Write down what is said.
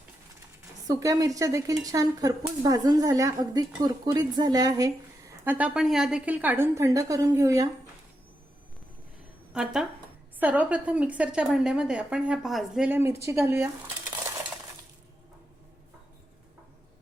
सुक्या मिरच्या देखील छान खरपूस भाजून झाल्या, अगदी कुरकुरीत झाल्या आहे. आता आपण ह्या देखील काढून थंड करून घेऊया. आता सर्वप्रथम मिक्सरच्या भांड्यामध्ये आपण ह्या भाजलेल्या मिरची घालूया.